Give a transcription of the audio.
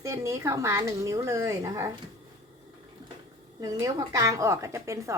เส้นนี้เข้ามา1 นิ้วเลยนะคะ1 นิ้วพอกลางออกก็จะเป็น